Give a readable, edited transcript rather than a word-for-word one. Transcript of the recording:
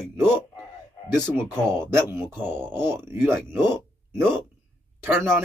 Nope. This one will call, that one will call. Oh, you like, nope, nope. Turn down.